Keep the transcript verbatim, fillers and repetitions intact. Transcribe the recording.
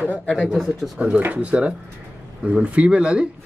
Attack చేస్తే చూసుకోండి. అదిగో చూసారా, ఇదిగోండి ఫీమేల్ అది.